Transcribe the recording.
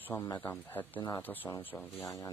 Son məqamdır. Həddindən artıq sorun sorundur. Yəni.